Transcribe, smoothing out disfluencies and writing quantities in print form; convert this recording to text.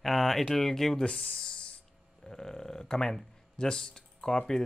It will give this command. Just copy.